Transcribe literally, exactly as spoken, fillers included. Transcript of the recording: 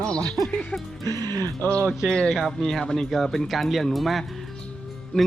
มา โอเคครับนี่ครับอันนี้ก็เป็นการเลี้ยงหนูมา